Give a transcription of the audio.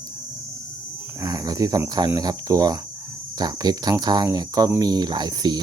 และที่สำคัญนะครับ ตัว กากเพชรข้างๆเนี่ยก็มีหลายสี